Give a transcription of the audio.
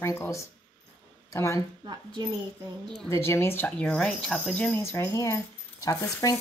Sprinkles. Come on. That Jimmy thing. Yeah. The Jimmy's, you're right, chocolate Jimmy's right here. Chocolate sprinkles.